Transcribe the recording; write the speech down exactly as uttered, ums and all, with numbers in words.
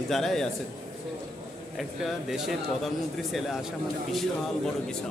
যারাই আছেন, একটা দেশের প্রধানমন্ত্রী ছেলে আসা মানে বিশাল বড় কিছু।